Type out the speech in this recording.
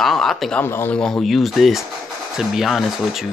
I think I'm the only one who used this, to be honest with you.